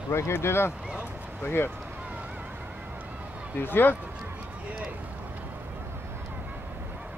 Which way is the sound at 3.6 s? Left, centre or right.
Left.